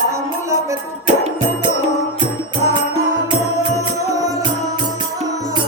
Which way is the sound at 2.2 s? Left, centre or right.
Centre.